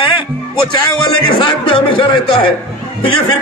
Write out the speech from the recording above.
है वो चाय वाले के साथ में हमेशा रहता है। तो ये फिर।